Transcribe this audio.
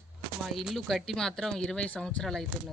మా ఇల్లు కట్టి మాత్రం 20 సంవత్సరాలు అవుతున్నది.